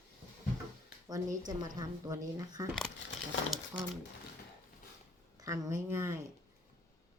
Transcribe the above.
วันนี้จะมาทำตัวนี้นะคะกับเบคอน ทำง่ายๆ